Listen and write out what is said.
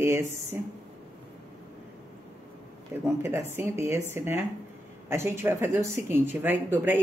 Esse. Pegou um pedacinho desse, né? A gente vai fazer o seguinte, vai dobrar.